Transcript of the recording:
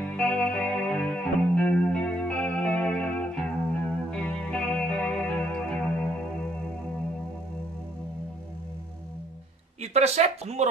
Il preset numero